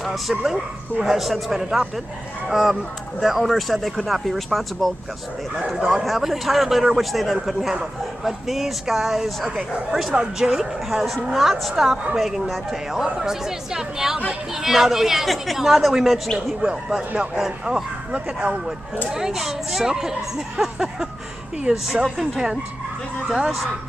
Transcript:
sibling, who has since been adopted. The owner said they could not be responsible because they let their dog have an entire litter, which they then couldn't handle. But these guys, okay, first of all, Jake has not stopped wagging that tail. Of course, he's going to stop now, but he has been Now that we mention it, he will. But no, and oh, look at Elwood. He is so content. Just